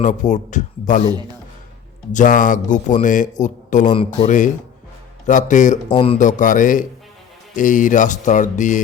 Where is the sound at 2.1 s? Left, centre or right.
Left.